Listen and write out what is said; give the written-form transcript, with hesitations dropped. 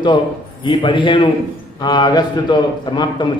ఈ 15 ఆగస్టుతో సమాప్తం.